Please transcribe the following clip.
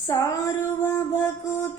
ಸಾರುವ.